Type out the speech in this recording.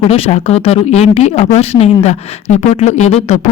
కూడా షాక్ అవుతారు. ఏంటి అబార్షన్ అయిందా, రిపోర్ట్లో ఏదో తప్పు